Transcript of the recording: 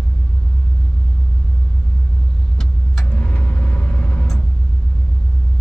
(no speech)